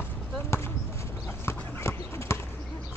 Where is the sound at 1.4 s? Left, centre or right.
Left.